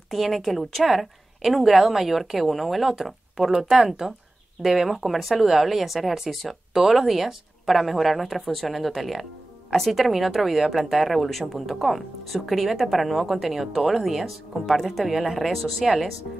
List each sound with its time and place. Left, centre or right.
0.1 s a woman's voice: centre
4.6 s a woman's voice: centre